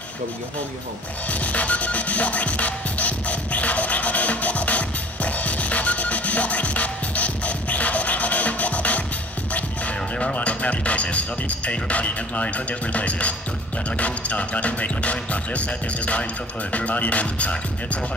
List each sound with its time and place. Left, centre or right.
1.3 s music: left
13.8 s speech: left